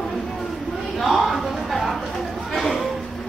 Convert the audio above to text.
No, entonces.